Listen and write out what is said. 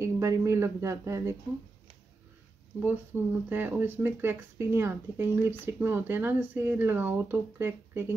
एक बारी में ही लग जाता है। देखो बहुत स्मूथ है और इसमें क्रैक्स भी नहीं आते। कहीं लिपस्टिक में होते हैं ना, जैसे लगाओ तो क्रैकिंग।